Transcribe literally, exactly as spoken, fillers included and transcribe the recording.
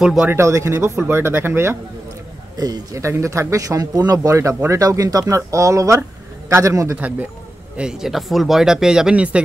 ফুল বডিটাও দেখে নেব। ফুল বডিটা দেখেন ভাইয়া, এই যে এটা কিন্তু থাকবে সম্পূর্ণ বডিটা, বডিটাও কিন্তু আপনার অল ওভার কাজের মধ্যে থাকবে। এই যেটা ফুল বডিটা পেয়ে যাবেন, নিচ থেকে।